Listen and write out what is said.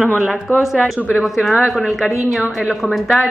Las cosas, súper emocionada con el cariño en los comentarios.